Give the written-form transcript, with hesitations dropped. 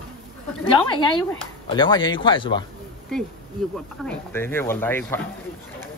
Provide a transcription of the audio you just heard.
2块钱一块。啊，2块钱一块是吧？对，一锅8块钱。等一下我来一块。